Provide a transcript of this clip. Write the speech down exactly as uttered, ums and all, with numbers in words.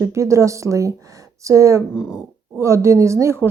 Підросли. Це один із них.